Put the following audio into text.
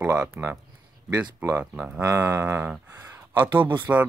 Besplatno. Ha. Awtobuslar.